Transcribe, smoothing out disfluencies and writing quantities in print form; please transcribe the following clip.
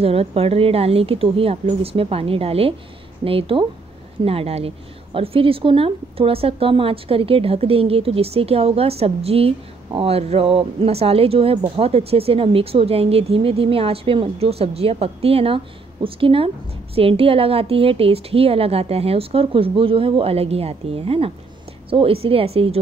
ज़रूरत पड़ रही है डालने की तो ही आप लोग इसमें पानी डालें, नहीं तो ना डालें। और फिर इसको ना थोड़ा सा कम आंच करके ढक देंगे, तो जिससे क्या होगा, सब्जी और मसाले जो है बहुत अच्छे से ना मिक्स हो जाएंगे। धीमे धीमे आंच पे जो सब्जियां पकती है ना उसकी ना सेंट ही अलग आती है, टेस्ट ही अलग आता है उसका, और खुशबू जो है वो अलग ही आती है, है ना। तो इसीलिए ऐसे ही जो।